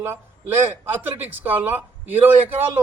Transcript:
లే అథ్లెటిక్స్ కావాలా, 20 ఎకరాల్లో.